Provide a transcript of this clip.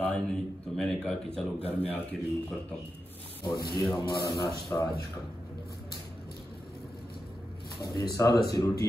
नहीं, तो मैंने कहा कि चलो घर में आके रिव्यू करता हूँ। और ये हमारा नाश्ता आज का, और ये सादा सी रोटी।